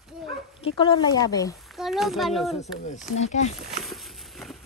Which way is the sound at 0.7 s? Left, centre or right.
Centre.